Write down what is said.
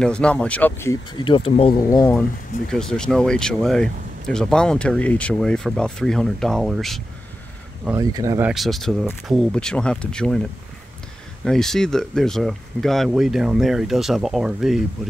There's not much upkeep. You do have to mow the lawn because there's no HOA. There's a voluntary HOA for about $300. You can have access to the pool, but you don't have to join it. Now you see that there's a guy way down there. He does have an RV, but